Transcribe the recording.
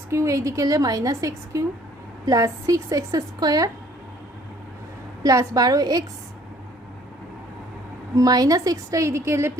Cube এইদিকে এলে minus x cube plus six x square plus 12 x, minus extra এইদিকে এলে।